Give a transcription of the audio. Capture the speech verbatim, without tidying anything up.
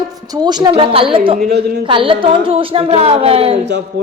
చూసినాం రా, కళ్ళతో ఎన్ని రోజుల నుంచి కళ్ళతో చూసినాం రా. తెలుసా?